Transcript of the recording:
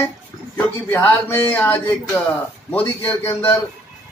क्योंकि बिहार में आज एक मोदी केयर के अंदर।